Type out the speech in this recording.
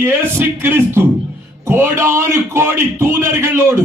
இயேசு கிறிஸ்து கோடானு கோடி தூதர்களோடு.